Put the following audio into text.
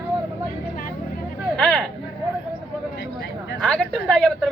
ஆகட்டும் தாயே.